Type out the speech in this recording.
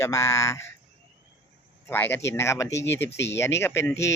จะมา ถวายกฐินนะครับ วันที่ 24 อันนี้ก็เป็นที่